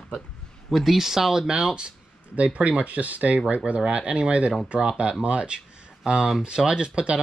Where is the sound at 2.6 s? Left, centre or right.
Right.